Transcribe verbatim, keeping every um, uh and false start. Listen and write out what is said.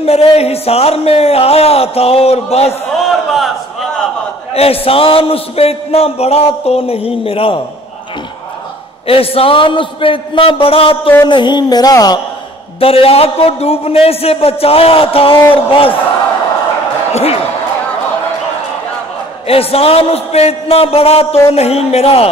मेरे हिसार में आया था और बस, एहसान उस पे इतना बड़ा तो नहीं मेरा, एहसान उस पे इतना बड़ा तो नहीं मेरा, दरिया को डूबने से बचाया था और बस। एहसान उस पे इतना बड़ा तो नहीं मेरा।